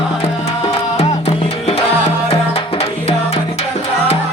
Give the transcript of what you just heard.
వీరులారా, వీరవనితల్లారా.